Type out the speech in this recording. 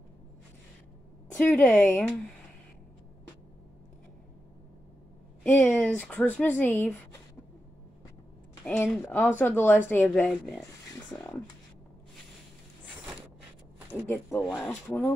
Today is Christmas Eve and also the last day of Advent. So, get the last one.